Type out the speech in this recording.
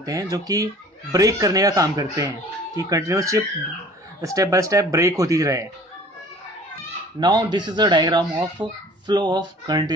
हैं जो कि ब्रेक करने का काम करते हैं कि continuous chip step by step break होती रहे। Now this is a diagram of flow of current.